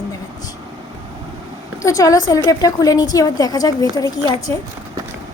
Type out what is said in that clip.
দেখাচ্ছি। তো চলো সেলোটেপটা খুলে নিচ্ছি, এবার দেখা যাক ভেতরে কি আছে।